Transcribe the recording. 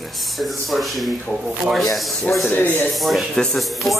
Is this for Shimmy Coco? Yes, it is. Yeah, this is.